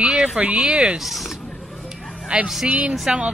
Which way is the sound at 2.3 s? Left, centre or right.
Right.